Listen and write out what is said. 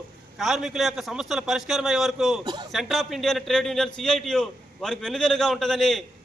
కార్మికుల యొక్క సమస్యల పరిష్కారం అయ్యే వరకు Centre of Indian Trade Union CITU వారికి వెన్నుదన్నుగా ఉంటుందని.